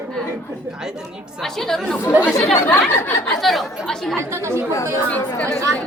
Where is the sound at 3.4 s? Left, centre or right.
Centre.